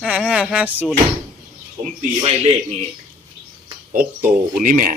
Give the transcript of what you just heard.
5550 ผมตีไว้เลขนี่หกโตคุณนี่แม่